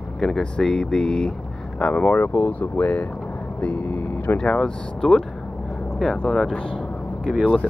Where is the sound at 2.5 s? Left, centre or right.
Left.